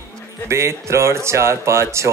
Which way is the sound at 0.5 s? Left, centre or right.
Right.